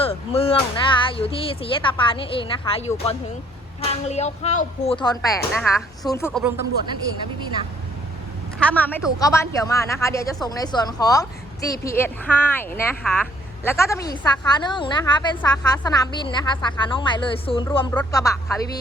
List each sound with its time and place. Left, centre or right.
0.0 s a woman's voice: centre
8.5 s a woman's voice: centre